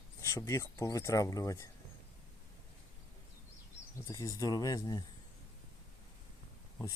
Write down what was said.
Щоб їх повитравлювати. Ось такі здоровезні. Ось.